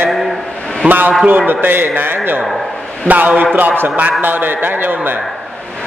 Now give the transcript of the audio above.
មកខ្លួនទៅទេណាញោម ដោយទ្រព្យសម្បត្តិមកទេតាញោម។